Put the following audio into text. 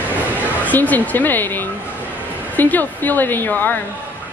Seems intimidating. I think you'll feel it in your arm.